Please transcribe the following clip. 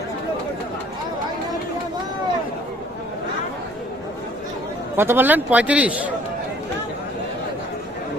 কত বললেন? 35।